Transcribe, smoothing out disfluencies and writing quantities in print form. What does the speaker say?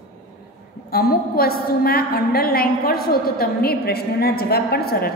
અમુક વસ્તુમાં અંડરલાઇન કરશો તો તમને પ્રશ્નોના જવાબ પણ સરળ.